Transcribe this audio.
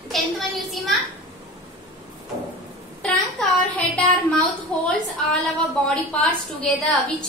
10th one you see ma. Trunk or head or mouth holds all our body parts together. Which